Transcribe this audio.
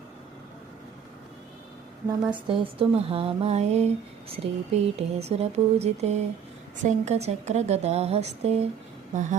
నమస్తేస్తు మహామాయే శ్రీపీఠే సురపూజితే శంఖచక్రగదాహస్తే.